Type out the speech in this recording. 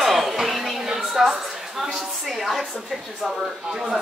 Painting and stuff. You should see. I have some pictures of her doing the.